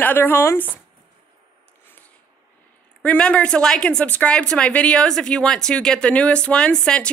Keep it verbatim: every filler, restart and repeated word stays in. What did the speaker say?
Other homes. Remember to like and subscribe to my videos if you want to get the newest ones sent to